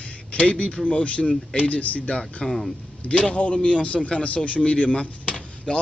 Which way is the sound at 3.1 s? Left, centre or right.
Left.